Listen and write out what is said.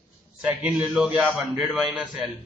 Second ले लोगे आप 100 माइनस एल।